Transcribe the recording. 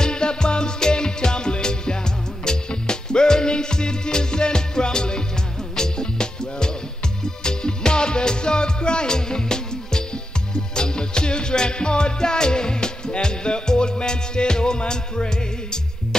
The bombs came tumbling down, burning cities and crumbling towns. Well, mothers are crying, and the children are dying, and the old man stayed home and prayed.